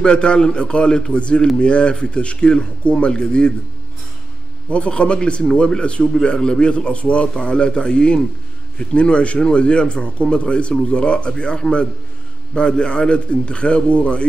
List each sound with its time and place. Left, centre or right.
0.0 s speech: left
4.6 s speech: left